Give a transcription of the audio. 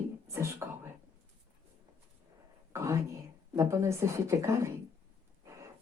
Ze szkoły. Kochani, na pewno jesteście ciekawi,